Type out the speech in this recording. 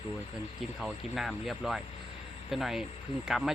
ตูให้เพิ่นกินข้าวกินน้ำเรียบร้อย แต่หน่อยเพิ่งกลับมา